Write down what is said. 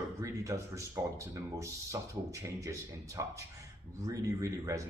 It really does respond to the most subtle changes in touch. Really, really resonant.